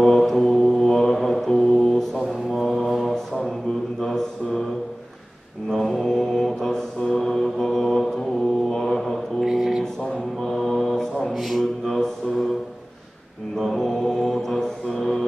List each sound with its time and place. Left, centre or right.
0.0 s mantra: centre
2.2 s mantra: centre
4.0 s mantra: centre
5.7 s mantra: centre
9.4 s a sound: centre
10.4 s mantra: centre
11.3 s a sound: centre
13.6 s mantra: centre